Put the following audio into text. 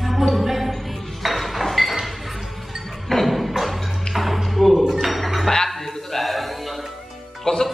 Phải ăn thì mới có thể có sức.